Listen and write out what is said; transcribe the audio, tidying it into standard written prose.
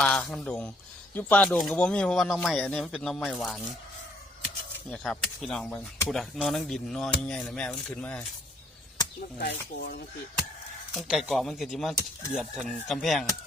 าน้ำดงอยู่ป่าดงก็บ่มีเพราะว่าหน่อไม้อันนี้มันเป็นหน่อไม้หวาน เนี่ยครับ พี่น้องเบิ่งพูดอะนอนนั่งดินนอนยังไงนะแม่มันขึ้นมา มันไก่กอมันสิ มันไก่กรอบมันก็จะมาเบียดถึงกำแพง